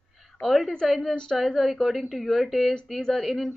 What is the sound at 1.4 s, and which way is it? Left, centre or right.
A woman's voice, centre.